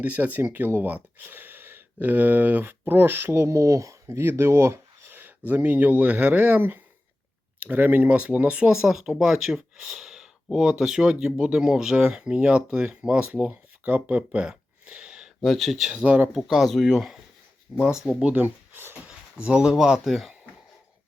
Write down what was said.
77 кВт. В прошлому відео замінювали ГРМ, ремінь маслонасоса, хто бачив. От, а сьогодні будемо вже міняти масло в КПП. Значить, зараз показую, масло будемо заливати.